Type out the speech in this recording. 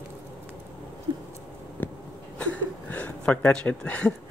Fuck that shit.